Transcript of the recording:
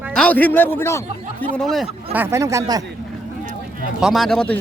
เอาทีมเลยผมพี่น้องทีมกันน้องเลยไปไปน้ำกันไป พอมาเดี๋ยวมาตุย